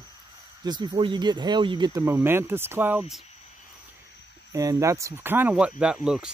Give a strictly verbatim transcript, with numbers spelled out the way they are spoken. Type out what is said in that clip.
Just before you get hail, you get the Momentus clouds. And that's kind of what that looks